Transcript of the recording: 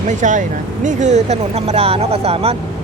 ไม่ใช่นะ นี่คือถนนธรรมดาเนาะ ก็สามารถ